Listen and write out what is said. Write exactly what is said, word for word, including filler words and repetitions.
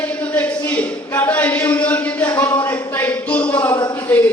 কিন্তু দেখছি কাটাইল ইউনিয়ন কিন্তু এখন অনেকটাই দুর্বল, আমরা পিছিয়ে।